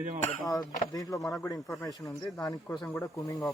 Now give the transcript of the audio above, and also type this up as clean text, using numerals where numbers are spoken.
దీంట్లో మనకు కూడా ఇన్ఫర్మేషన్ ఉంది. దానికోసం కూడా కూమింగ్.